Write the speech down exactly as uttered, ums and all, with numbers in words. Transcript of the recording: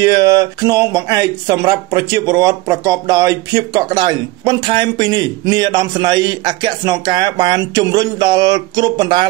ខ្នងបង្អែកសម្រាប់ប្រជាពលរដ្ឋប្រកបដោយភាពកក់ក្ដៅ។ បន្ថែមពីនេះ នាយឧត្តមសេនីយ៍អគ្គស្នងការបានជំរុញដល់គ្រប់បណ្ដា